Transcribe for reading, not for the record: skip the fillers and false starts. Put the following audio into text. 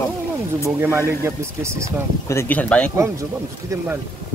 Ban m di w, bon, gen malere ki gen plis ke 6 fanm. Petèt gen chans pa gen kou. Ban m di w, ban m di w, kite m pale.